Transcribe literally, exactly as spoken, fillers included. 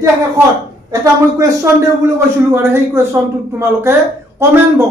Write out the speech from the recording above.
এতিয়া শেষত এটা মই কুৱেশ্যন দিওঁ বুলি কৈছিলো আৰু সেই কুৱেশ্যনটোত তোমালোকে কমেণ্ট।